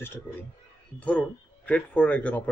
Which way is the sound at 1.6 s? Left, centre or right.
Left.